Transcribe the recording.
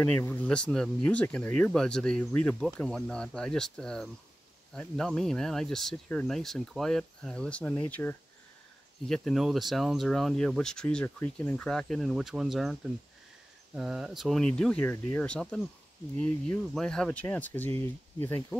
And they listen to music in their earbuds, or they read a book and whatnot. But I just, not me, man. I just sit here nice and quiet, and I listen to nature. You get to know the sounds around you, which trees are creaking and cracking and which ones aren't. And so when you do hear a deer or something, you might have a chance, because you think, oh,